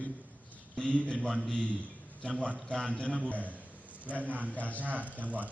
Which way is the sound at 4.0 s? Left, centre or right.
Right.